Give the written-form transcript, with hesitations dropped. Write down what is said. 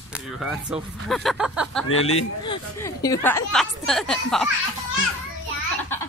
You run so fast. Nearly. You run faster than Papa.